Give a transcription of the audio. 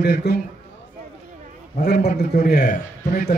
இருக்கும் நகர்மன்றத்துடைய துணைத்.